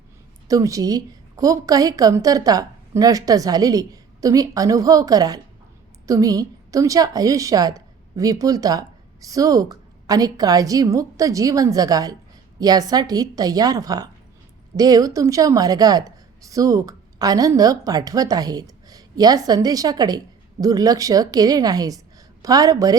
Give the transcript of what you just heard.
तुमची खूप काही कमतरता नष्ट झालेली तुम्ही अनुभव कराल. तुम्ही तुमच्या आयुष्यात विपुलता, सुख आणि काळजीमुक्त जीवन जगाल यासाठी तयार व्हा. देव तुमच्या मार्गात सुख, आनंद पाठवत आहेत. या संदेशाकडे दुर्लक्ष केले नाहीस फार बरे.